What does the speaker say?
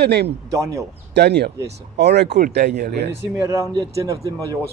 Your name? Daniel. Daniel. Yes, sir. All right, cool, Daniel. When you see me around here, 10 of them are yours.